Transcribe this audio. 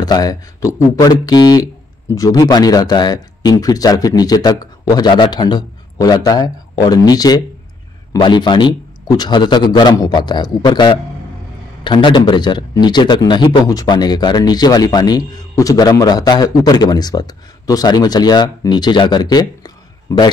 है तो ऊपर के जो भी पानी रहता है 3 फीट 4 फीट नीचे तक, वह ज़्यादा ठंड हो जाता है और नीचे वाली पानी कुछ हद तक गर्म हो पाता है। ऊपर का ठंडा टेम्परेचर नीचे तक नहीं पहुंच पाने के कारण नीचे वाली पानी कुछ गर्म रहता है ऊपर के बनिस्बत, तो सारी मछलियाँ नीचे जा करके बैठ।